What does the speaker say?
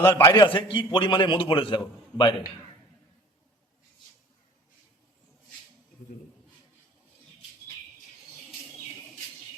বাইরে আছে কি পরিমাণে মধু পড়েছে দেখো বাইরে।